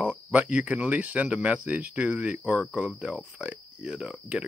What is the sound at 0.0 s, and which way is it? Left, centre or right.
Speech, centre.